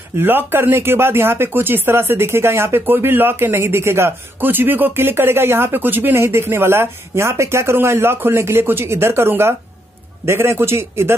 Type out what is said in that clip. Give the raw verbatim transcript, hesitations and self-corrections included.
Lock करने के बाद यहाँ पे कुछ इस तरह से दिखेगा। यहाँ पे कोई भी लॉक नहीं दिखेगा, कुछ भी को क्लिक करेगा यहाँ पे कुछ भी नहीं दिखने वाला है। यहाँ पे क्या करूंगा, लॉक खोलने के लिए कुछ इधर करूंगा, देख रहे हैं कुछ इधर।